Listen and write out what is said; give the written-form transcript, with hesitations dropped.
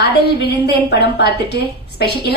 காதலில் விழுந்தேன் படம் பார்த்துட்டு ஸ்பெஷல்.